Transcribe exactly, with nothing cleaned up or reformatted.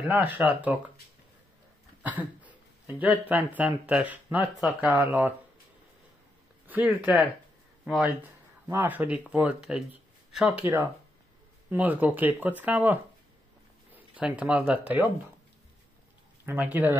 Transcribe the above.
Lássátok, egy ötven centes nagy szakállal filter, majd második volt egy Shakira mozgó képkockával, szerintem az lett a jobb, majd kiderül.